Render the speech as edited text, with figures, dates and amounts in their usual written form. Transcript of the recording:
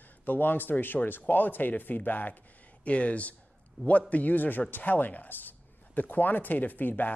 The long story short is qualitative feedback is what the users are telling us. The quantitative feedback.